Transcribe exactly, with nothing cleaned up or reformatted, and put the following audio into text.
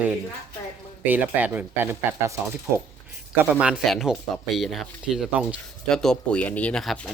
ปีละแปดหมื่นแปดหนึ่งแปดแปดสองสิบหกก็ประมาณแสนหกต่อปีนะครับ ที่จะต้องเจ้าตัวปุ๋ยอันนี้นะครับ